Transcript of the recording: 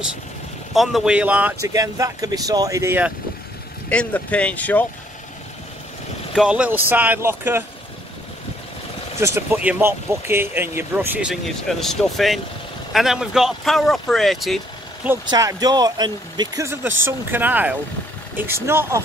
On the wheel arch, again, that can be sorted here in the paint shop. Got a little side locker just to put your mop bucket and your brushes and stuff in. And then we've got a power operated plug type door, and because of the sunken aisle, it's not a